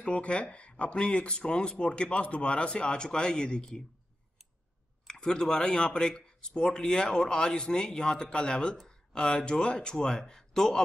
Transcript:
Stock है अपनी एक स्ट्रॉन्ग सपोर्ट के पास दोबारा से आ चुका है। ये देखिए, फिर दोबारा यहाँ पर एक सपोर्ट लिया है और आज इसने यहाँ तक का लेवल जो है छुआ है। तो।